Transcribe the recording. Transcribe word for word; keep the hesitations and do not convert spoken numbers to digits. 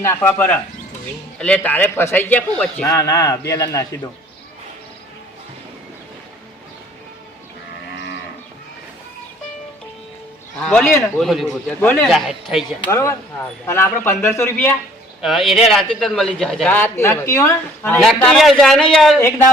નાખવા પર. એટલે તારે ફસાઈ ગયા ખૂબ વચ્ચે. ના ના, બે લાખ નાખી દો. બોલીએ ને? બોલી બોલી. બોલીએ ને? જાહેર થઈ ગયા. બરોબર. અને આપણે પંદરસો રૂપિયા અ, એને રાતે તને મળી જાય જા. રાતે. નક્કી હો. અને એક દાડો- નક્કી યાર, જા ને યાર. એક દાડો.